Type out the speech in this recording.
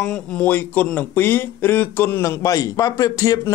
1គុណនឹង2ឬគុណនឹង3បើប្រៀបធៀប។